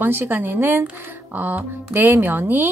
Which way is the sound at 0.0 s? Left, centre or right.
Right.